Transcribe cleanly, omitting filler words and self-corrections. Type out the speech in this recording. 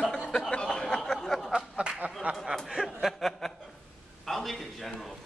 Okay. I'll make a general